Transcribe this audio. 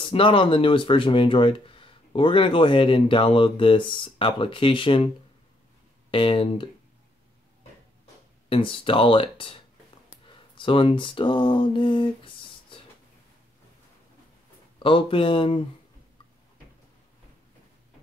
It's not on the newest version of Android, but we're going to go ahead and download this application and install it. So install next, open.